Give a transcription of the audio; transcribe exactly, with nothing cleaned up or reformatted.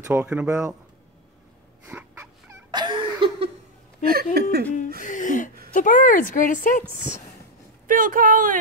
Talking about? The Byrds' Greatest Hits. Phil Collins.